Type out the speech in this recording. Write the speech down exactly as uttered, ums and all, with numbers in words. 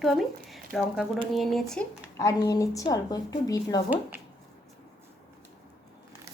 আমি লঙ্কা গুঁড়ো নিয়ে নিয়েছি, আর নিয়ে নিচ্ছি অল্প একটু বিট লবণ।